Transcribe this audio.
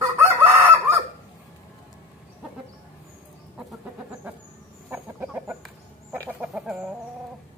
(no speech)